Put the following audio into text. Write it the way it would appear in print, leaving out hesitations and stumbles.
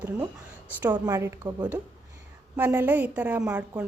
Store ಮಾಡಿಟ್ಕೋಬೋದು. ಮನೇಲೇ ಈ ಥರ ಮಾಡ್ಕೊಂಡು.